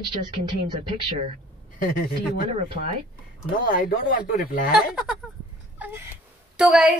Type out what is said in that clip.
Just contains a picture. Do you want to reply? No, I don't want to reply. तो guys.